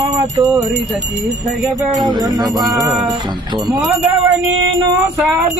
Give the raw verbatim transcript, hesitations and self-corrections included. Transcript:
ತೋರಿದ ತೀರ್ಥಗೆ ಬೆಳಗುನು ಬಾ. ಮೋದವ ನೀನು ಸಾಧು.